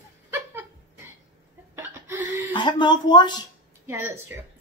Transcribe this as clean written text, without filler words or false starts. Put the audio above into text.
I have mouthwash. Yeah, that's true.